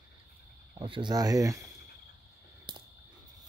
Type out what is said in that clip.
I was just out here.